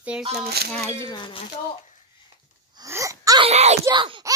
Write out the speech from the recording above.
There's namanya gimana?